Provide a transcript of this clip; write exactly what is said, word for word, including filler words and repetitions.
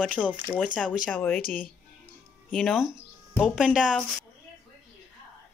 Bottle of water, which I've already, you know, opened up.